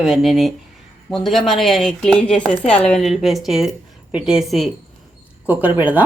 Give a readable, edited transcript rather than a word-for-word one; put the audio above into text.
ఇవన్నీ ముందుగా మనం క్లీన్ చేసేసి అల్లం వెల్లుల్లి పేస్ట్ పెట్టేసి కుక్కర్ పెడదాం.